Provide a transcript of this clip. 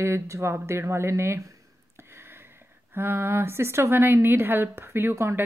جواب دین والے نیں۔ Sister, when I need help, will you contact?